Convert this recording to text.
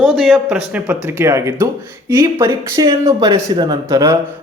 ನವೋದಯ ಪ್ರಶ್ನೆ ಪತ್ರಿಕೆಯಾಗಿದ್ದು, ಈ ಪರೀಕ್ಷೆಯನ್ನು ಬರೆಸಿದ ನಂತರ.